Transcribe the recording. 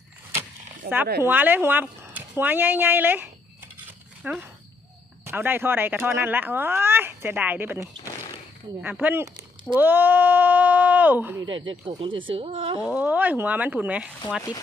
สับหัวเลย หัวใหญ่ๆเลย เอาได้ท่อใดก็ท่อนั่นละ โอ้ย เสียดายเด้บัดนี้ อ่ะ เพิ่น โอ้ อันนี้ได้แต่กกมันซื่อๆ โอ้ย หัวมันผุ่นไหม หัวติด